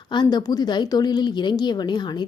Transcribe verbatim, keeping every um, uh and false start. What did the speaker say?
அந்த புதிதாய் தொழிலில் இறங்கியவனே அனைத்து.